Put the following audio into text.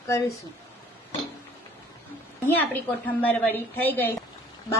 કરીશું. અહીં આપણી કોઠંબર વડી થઈ ગઈ.